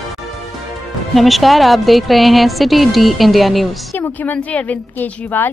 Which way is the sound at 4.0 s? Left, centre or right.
Left.